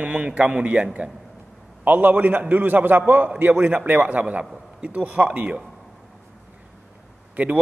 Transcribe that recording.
Mengkemudiankan. Allah boleh nak dulu siapa-siapa, dia boleh nak pelewat siapa-siapa. Itu hak dia. Kedua.